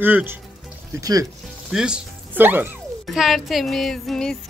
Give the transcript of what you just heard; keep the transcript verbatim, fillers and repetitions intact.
üç, iki, bir, sıfır. Tertemiz, mis.